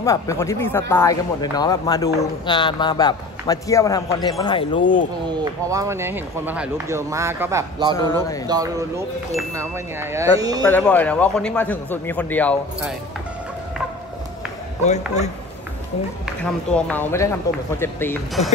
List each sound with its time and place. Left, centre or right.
0.0 s a man's voice: centre
5.3 s speech: centre
7.9 s a man's voice: centre
8.5 s speech: centre
10.7 s a man's voice: centre
14.9 s speech: centre
16.7 s a man's voice: centre